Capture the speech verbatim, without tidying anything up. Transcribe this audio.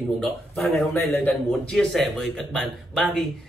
Huống đó. Và ngày hôm nay Lời Trần muốn chia sẻ với các bạn ba cái.